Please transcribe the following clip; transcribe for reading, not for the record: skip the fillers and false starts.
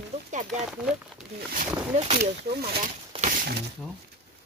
Lúc chặt ra nước nhiều xuống mà ba. Nhiều xuống.